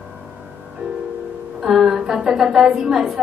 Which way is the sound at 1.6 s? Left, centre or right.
Centre.